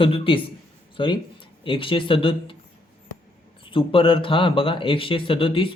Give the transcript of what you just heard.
137, sorry, 137 super अर्थ हा बघा 137.